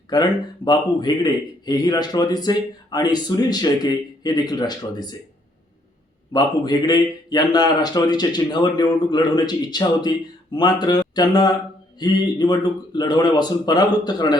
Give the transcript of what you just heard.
कारण बापू भेगडे हेही राष्ट्रवादीचे आणि सुनील शेळके हे देखील राष्ट्रवादीचे. बापू भेगडे यांना राष्ट्रवादीच्या चिन्हावर निवडणूक लढवण्याची इच्छा होती, मात्र त्यांना ही निवडणूक लढवण्यापासून परावृत्त करण्यात.